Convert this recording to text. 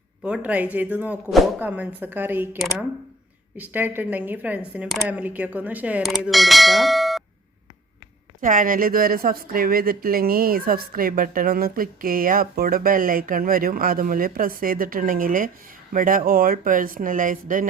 അപ്പോൾ ട്രൈ ചെയ്ത് നോക്കുമ്പോൾ കമൻസൊക്കെ അറിയിക്കണം. ഇഷ്ടമായിട്ടുണ്ടെങ്കിൽ ഫ്രണ്ട്സിനും ഫാമിലിക്കൊക്കെ ഒന്ന് ഷെയർ ചെയ്ത് കൊടുക്കുക. ചാനൽ ഇതുവരെ സബ്സ്ക്രൈബ് ചെയ്തിട്ടില്ലെങ്കിൽ ഈ സബ്സ്ക്രൈബ് ബട്ടൺ ഒന്ന് ക്ലിക്ക് ചെയ്യുക. അപ്പോൾ ഇവിടെ ബെല്ലൈക്കൺ വരും. അതുപോലെ പ്രസ് ചെയ്തിട്ടുണ്ടെങ്കിൽ ഇവിടെ ഓൾ പേഴ്സണലൈസ്ഡ്.